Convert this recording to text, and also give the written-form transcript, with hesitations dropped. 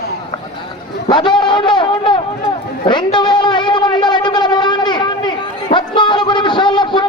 10వ రౌండ్ 2500 అడుగుల దూరాన్ని 14 నిమిషాల్లో పూర్తి.